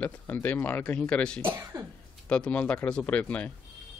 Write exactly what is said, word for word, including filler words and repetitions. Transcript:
आणि ते माळ काही करायची तर तुम्हाला दाखवण्याचा प्रयत्न आहे.